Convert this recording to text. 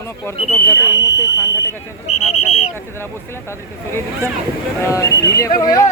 কোনো পর্যটক যাতে এই মুহূর্তে স্নানঘাটের কাছে যারা বসছিলেন তাদেরকে সরিয়ে দিচ্ছেন মিডিয়া কর্মীরা।